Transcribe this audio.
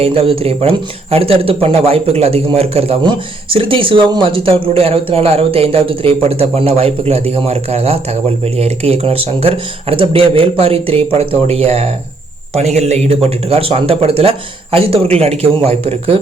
65வது திரைப்படம் அடுத்தடுத்து பண்ண வாய்ப்புகள் அதிகமாக இருக்கிறதாகவும், சிறுத்தை சிவாவும் அஜித் அவர்களுடைய 64, 65வது திரைப்படத்தை பண்ண வாய்ப்புகள் அதிகமாக இருக்கிறதா தகவல் வெளியாக இருக்குது. இயக்குனர் சங்கர் அடுத்தபடியாக வேல்பாரி திரைப்படத்தோடைய பணிகளில் ஈடுபட்டு இருக்கார். ஸோ அந்த படத்தில் அஜித் அவர்கள் நடிக்கவும் வாய்ப்பு இருக்குது.